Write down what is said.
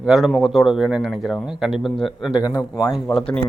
கருட முகத்தோடு வேணும்னு நினைக்கிறவங்க கண்டிப்பாக இந்த ரெண்டு கன்று வாங்கி வளர்த்துனீங்க.